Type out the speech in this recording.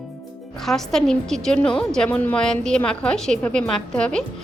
খাস্তা নিমকির জন্য যেমন ময়ান দিয়ে মাখা হয় সেইভাবে মাখতে হবে।